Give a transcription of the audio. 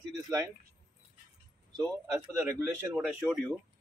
See this line? So as per the regulation what I showed you,